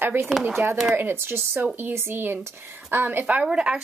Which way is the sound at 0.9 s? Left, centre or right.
Right.